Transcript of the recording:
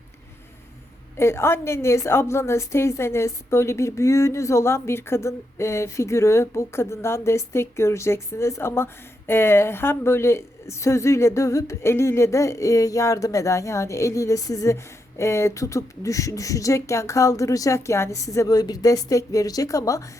Anneniz, ablanız, teyzeniz, böyle bir büyüğünüz olan bir kadın figürü, bu kadından destek göreceksiniz ama hem böyle sözüyle dövüp eliyle de yardım eden, yani eliyle sizi tutup düşecekken kaldıracak, yani size böyle bir destek verecek ama